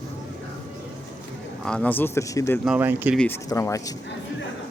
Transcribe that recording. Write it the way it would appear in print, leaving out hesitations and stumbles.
А назустріч їде новенький львівський трамвайчик.